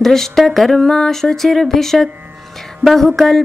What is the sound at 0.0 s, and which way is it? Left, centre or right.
Mantra, centre.